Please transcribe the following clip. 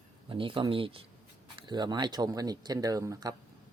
วันนี้ก็มี เรือมาให้ชมกันอีกเช่นเดิมนะครับ